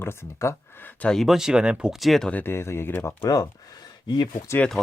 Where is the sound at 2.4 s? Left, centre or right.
Left.